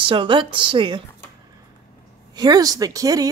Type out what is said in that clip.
So let's see. Here's the kitty.